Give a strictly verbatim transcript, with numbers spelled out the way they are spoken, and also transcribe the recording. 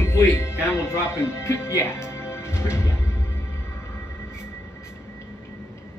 Complete. And we'll drop in Pripyat. Pripyat.